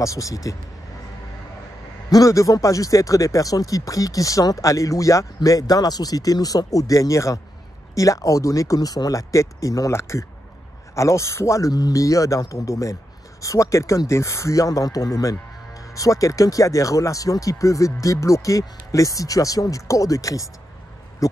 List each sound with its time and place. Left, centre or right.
0.0 s speech: left
2.0 s speech: left
11.7 s speech: left
21.2 s a sound: left